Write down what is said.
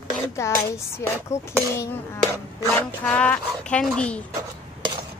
Hey guys, we are cooking langka candy.